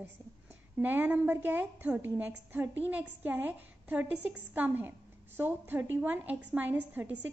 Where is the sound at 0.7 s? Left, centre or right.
Right.